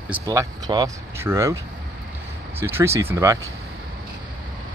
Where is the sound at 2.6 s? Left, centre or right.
Centre.